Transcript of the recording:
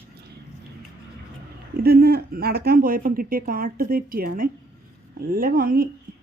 ഇതിന്ന് നടക്കാൻ പോയപ്പം കിട്ടിയ കാട്ടുതെറ്റിയാണ്. നല്ല ഭംഗി.